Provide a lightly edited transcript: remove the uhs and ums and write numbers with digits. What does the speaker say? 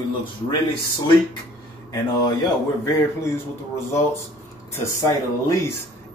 It looks really sleek, and yeah, we're very pleased with the results, to say the least.